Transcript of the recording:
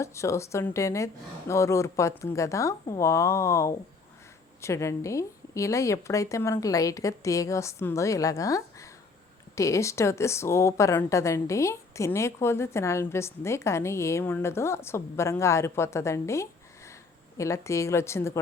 చూస్తుంటేనే నోరు ఊరిపోతుంది కదా. వావ్, చూడండి, ఇలా ఎప్పుడైతే మనకు లైట్గా తీగ వస్తుందో ఇలాగా టేస్ట్ అయితే సూపర్ ఉంటుందండి. తినే కొద్ది తినాలనిపిస్తుంది, కానీ ఏముండదు, శుభ్రంగా ఆరిపోతుందండి. ఇలా తీగలు వచ్చింది కూడా.